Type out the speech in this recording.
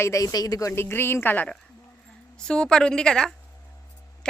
ఇదైతే ఇదిగోండి, green colour super ఉంది కదా.